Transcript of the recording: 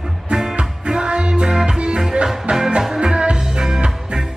Find your teeth tonight.